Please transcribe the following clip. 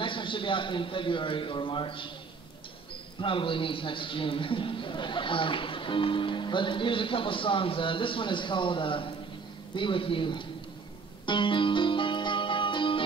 Next one should be out in February or March. Probably means next June. But here's a couple songs. This one is called Be With You.